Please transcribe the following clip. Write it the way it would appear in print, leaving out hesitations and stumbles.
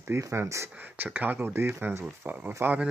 Defense, Chicago defense with five.